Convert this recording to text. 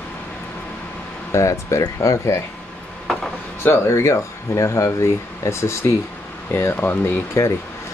That's better. Okay. So there we go. We now have the SSD on the caddy.